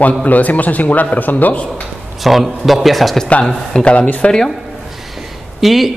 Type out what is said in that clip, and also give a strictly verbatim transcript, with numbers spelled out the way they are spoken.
Lo decimos en singular, pero son dos, son dos piezas que están en cada hemisferio. Y